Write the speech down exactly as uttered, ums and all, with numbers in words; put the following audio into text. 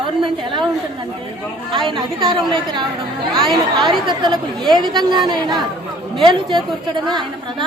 Government ఎలా ఉంటుందంటే, ఆయన అధికారంలోకి రావడం, ఆయన కార్యకర్తలకు ఏ విధంగానైనా మేలు చేకూర్చడమే ఆయన ప్రధాన.